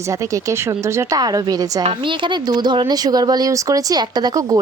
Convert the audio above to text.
যাতে কেকের সৌন্দর্যটা আরো বেড়ে যায়। আমি এখানে দু ধরনের sugar ball use করেছি। একটা দেখো।